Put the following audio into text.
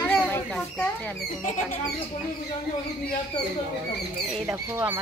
সবাই কাজ করছে, আমি কোনো কাজ করছি না। এই দেখো আমার।